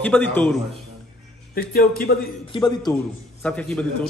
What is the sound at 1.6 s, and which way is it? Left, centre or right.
Speech, left.